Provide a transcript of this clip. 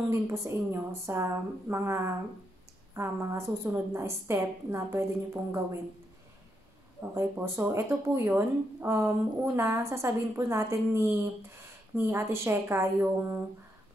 Din po sa inyo sa mga susunod na step na pwede nyo pong gawin. Okay po. So, ito po yun. Una, sasabihin po natin ni Ate Sheka yung